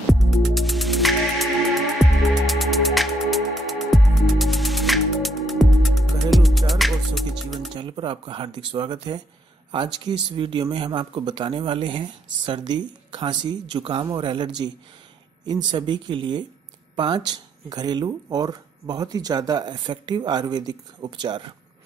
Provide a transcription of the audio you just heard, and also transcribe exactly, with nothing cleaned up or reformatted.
घरेलू उपचार और सुखी जीवन चैनल पर आपका हार्दिक स्वागत है। आज की इस वीडियो में हम आपको बताने वाले हैं सर्दी, खांसी, जुकाम और एलर्जी, इन सभी के लिए पांच घरेलू और बहुत ही ज़्यादा इफेक्टिव आयुर्वेदिक उपचार।